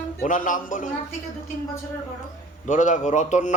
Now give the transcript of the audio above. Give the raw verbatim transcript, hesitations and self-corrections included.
ওনার নাম বলুন। ওনার থেকে দু তিন বছরের বড়। ধরে দেখো, রতন।